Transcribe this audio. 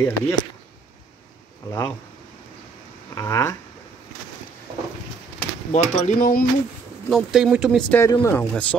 Ali, ó. Olha lá, ó. Ah. Boto ali, não tem muito mistério não. É só.